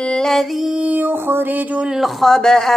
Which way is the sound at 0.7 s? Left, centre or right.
Right.